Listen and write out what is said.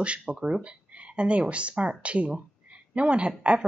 Sociable group, and they were smart, too. No one had ever.